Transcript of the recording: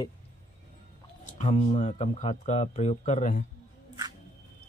हम कम खाद का प्रयोग कर रहे हैं।